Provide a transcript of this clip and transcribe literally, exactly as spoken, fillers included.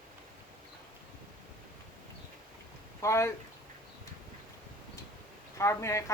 ซอย ข้าวมีให้